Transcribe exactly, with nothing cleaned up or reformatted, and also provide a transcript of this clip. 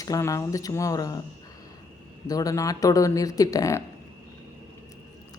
நான் வந்து சும்மா ஒரு இதோட நாட்டோடு நிறுத்திட்டேன்.